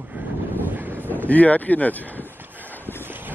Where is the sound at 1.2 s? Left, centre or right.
Left.